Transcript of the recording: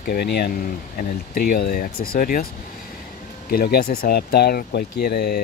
Que venían en el trío de accesorios, que lo que hace es adaptar cualquier